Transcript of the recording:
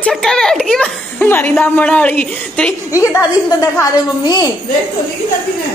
छक्का बैठ गई हमारी दामन वाली। तेरी ये दादी ने तो दिखा दे मम्मी। देख तो ली दादी ने।